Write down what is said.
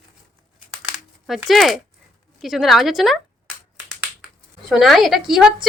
হচ্ছে? কি সুন্দর আওয়াজ হচ্ছে না? সোনাই, এটা কি হচ্ছে?